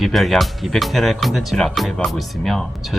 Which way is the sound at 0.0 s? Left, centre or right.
Centre.